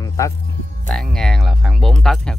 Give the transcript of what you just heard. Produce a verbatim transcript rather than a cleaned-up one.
Tấc, tán ngang là khoảng bốn tấc ha.